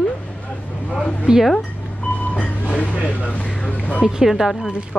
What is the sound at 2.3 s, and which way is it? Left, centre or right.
Vehicle, left.